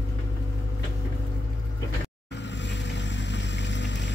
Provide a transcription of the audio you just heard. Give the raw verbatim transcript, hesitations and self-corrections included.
(no speech)